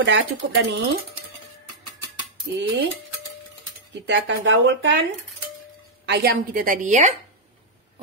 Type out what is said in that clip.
Dah cukup dah ni. Okey. Kita akan gaulkan ayam kita tadi ya.